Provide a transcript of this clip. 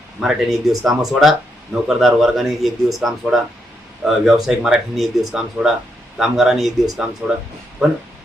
मराठ्यांनी एक दिवस कामं सोडा, नोकरदार वर्गाने एक दिवस काम सोडा, व्यावसायिक मराठ्यांनी एक दिवस काम सोडा, कामगारांनी एक दिवस काम सोडा, पण.